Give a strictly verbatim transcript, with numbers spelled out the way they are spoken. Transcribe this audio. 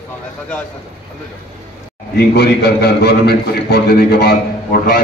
Inquiry कर कर government को रिपोर्ट देने के बाद वो।